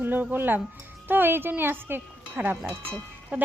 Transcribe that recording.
হুল্লোড় করলাম, তো এই জন্যই আজকে খুব খারাপ লাগছে। তো।